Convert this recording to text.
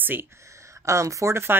See. 4 to 5